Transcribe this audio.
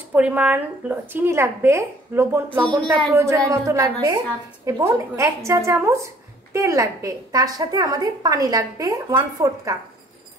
পরিমাণ চিনি লাগবে, লবণটা প্রয়োজন মতো লাগবে এবং 1 চা চামচ তেল লাগবে। তার সাথে আমাদের পানি লাগবে 1/4 কাপ।